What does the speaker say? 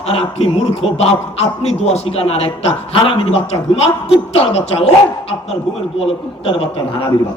আর আপনি মূর্খ বাপ, আপনি দোয়া শিখান আর একটা হারামির বাচ্চা ঘুমা, কুত্তার বাচ্চা ও আপনার ঘুমের দোয়া হলো কুত্তার বাচ্চা হারামির বাচ্চা।